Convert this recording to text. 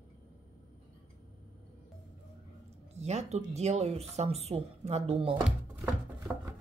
Я тут делаю самсу, надумала.